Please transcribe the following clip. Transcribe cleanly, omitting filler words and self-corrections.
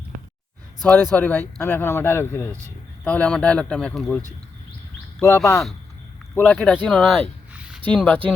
Sorry sorry ভাই, আমি এখন আমার ডায়লগ ফিরে যাচ্ছি। তাহলে আমার ডায়লগটা আমি এখন বলছি। পোলা পান, পোলা কিটা চিনো নাই? চিনবা।